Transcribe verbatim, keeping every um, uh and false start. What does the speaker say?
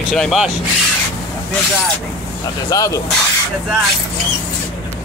Tirar embaixo? Tá pesado, hein? Tá pesado? Pesado.